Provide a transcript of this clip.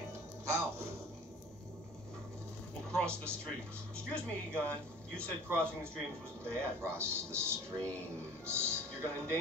How? We'll cross the streams. Excuse me, Egon. You said crossing the streams was bad. Cross the streams. You're going to endanger.